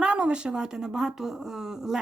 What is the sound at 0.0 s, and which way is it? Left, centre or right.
Speech, centre.